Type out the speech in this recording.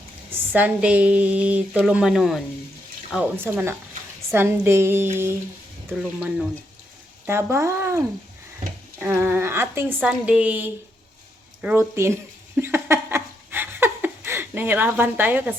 Sunday Tulumanon. Oh, unsa man na? Sunday Tulumanon. Tabang. Ating Sunday routine. Nahirapan tayo kasi.